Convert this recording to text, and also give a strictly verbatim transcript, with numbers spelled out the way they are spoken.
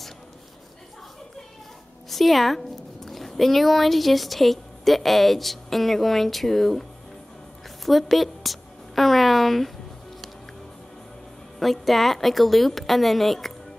So yeah, then you're going to just take the edge and you're going to flip it around like that, like a loop, and then make